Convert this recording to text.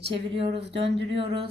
Çeviriyoruz, döndürüyoruz.